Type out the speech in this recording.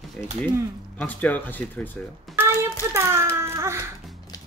애기. 방습제가 같이 들어있어요. 아, 예쁘다.